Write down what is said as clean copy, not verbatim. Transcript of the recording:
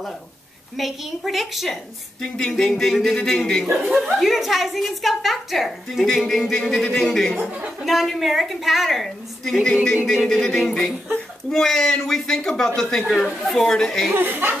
Making predictions. Ding, ding, ding, ding, ding, ding, ding. Unitizing and scale factor. Ding, ding, ding, ding, ding, ding, ding. Non-numeric and patterns. Ding, ding, ding, ding, ding, ding, ding. When we think about the thinker, 4 to 8.